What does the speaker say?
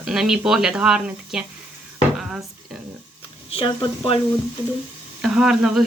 На мій погляд, гарне таке. Сейчас подпаливать буду. Гарно.